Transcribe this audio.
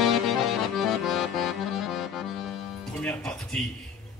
Première partie.